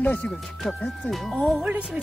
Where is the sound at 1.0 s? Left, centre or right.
Centre.